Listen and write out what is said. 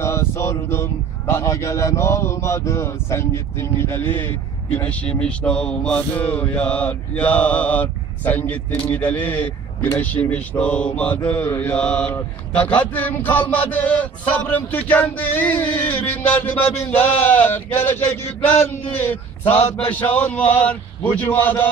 Sordum, daha gelen olmadı. Sen gittin gideli, güneşim hiç doğmadı yar yar. Sen gittin gideli, güneşim hiç doğmadı yar. Takatim kalmadı, sabrım tükendi. Bin derdime bin dert gelecek yüklendi. Saat 5'e 10 var bu cumada.